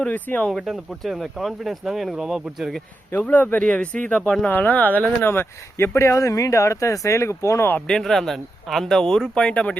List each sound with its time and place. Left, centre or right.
0.4 s speech: centre
3.2 s speech: left
4.4 s speech: left
5.2 s speech: left
7.9 s speech: centre